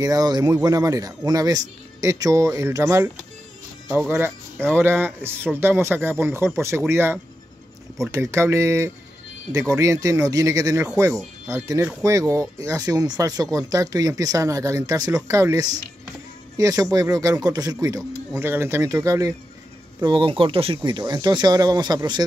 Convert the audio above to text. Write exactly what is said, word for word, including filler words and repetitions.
Quedado de muy buena manera. Una vez hecho el ramal, ahora, ahora soldamos acá por mejor, por seguridad, porque el cable de corriente no tiene que tener juego. Al tener juego hace un falso contacto y empiezan a calentarse los cables y eso puede provocar un cortocircuito. Un recalentamiento de cable provoca un cortocircuito. Entonces ahora vamos a proceder.